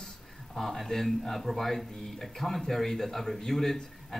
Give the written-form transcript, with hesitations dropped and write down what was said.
And then provide the commentary that I've reviewed it and